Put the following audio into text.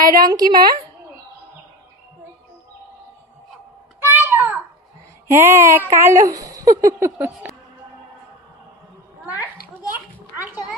রং কি মা? হ্যাঁ, কালো।